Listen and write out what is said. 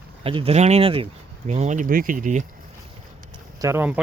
હજી ધરાણી નથી, હું હજી ભૂખી જ રહીએ ચારવામાં.